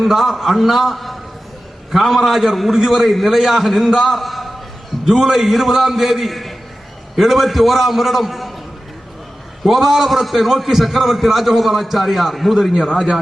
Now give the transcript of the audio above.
நின்றார் அண்ணா. காமராஜர் உறுதி வரை நிலையாக நின்றார். ஜூலை 20ஆம் தேதி 71ஆம் வருடம் கோபாலபுரத்தை நோக்கி சக்கரவர்த்தி ராஜகோபாலாச்சாரியார் மூதறிஞர் ராஜா